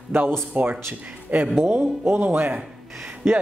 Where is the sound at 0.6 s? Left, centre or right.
Right.